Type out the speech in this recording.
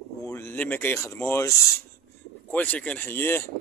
واللي ما كيخدموش، كلشي كنحييه.